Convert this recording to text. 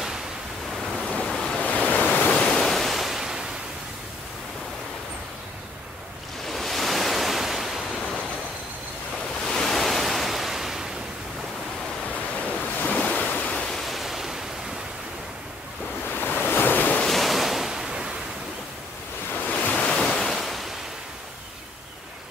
(no speech)